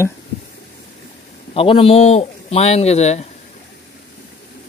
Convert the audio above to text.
Aku nemu main gitu ya.